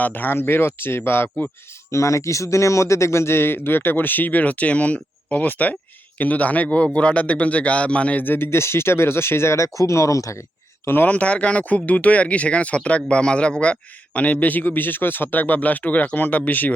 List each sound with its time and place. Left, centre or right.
0.0 s speech: left
1.9 s a man's voice: left
8.2 s speech: left
8.4 s speech: left
10.8 s speech: left
11.1 s a man's voice: left